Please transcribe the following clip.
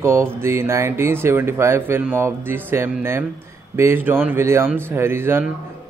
Of the 1975 film of the same name, based on William Harrison.